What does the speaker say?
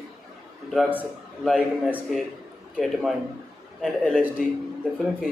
Drugs like mescaline, ketamine, and LSD. The film.